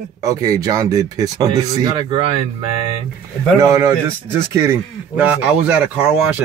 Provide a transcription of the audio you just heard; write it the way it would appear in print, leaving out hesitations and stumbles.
Okay, John did piss on the seat. We gotta grind, man. No, just kidding. No, I was at a car wash.